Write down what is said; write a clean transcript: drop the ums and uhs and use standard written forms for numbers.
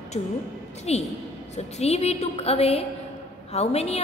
2, 3. So 3 we took away. How many